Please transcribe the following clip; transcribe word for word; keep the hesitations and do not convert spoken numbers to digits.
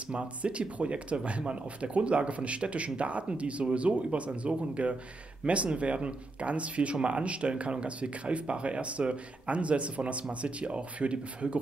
Smart City Projekte, weil man auf der Grundlage von städtischen Daten, die sowieso über Sensoren gemessen werden, ganz viel schon mal anstellen kann und ganz viel greifbare erste Ansätze von der Smart City auch für die Bevölkerung.